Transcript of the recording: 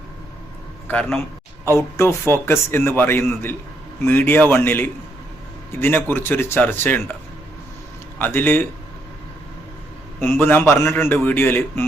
കാരണം out of focus എന്ന് പറയുന്നതിൽ മീഡിയ വണ്ണിൽ ഇതിനെക്കുറിച്ചൊരു ചർച്ചയുണ്ട്. അതിൽ മുമ്പ് ഞാൻ പറഞ്ഞിട്ടുണ്ട് വീഡിയോയിൽ.